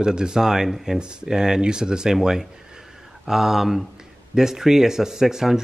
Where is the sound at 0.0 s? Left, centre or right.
Centre.